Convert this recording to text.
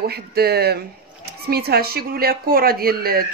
واحد سميتها شي يقولوا ليها كره ديال.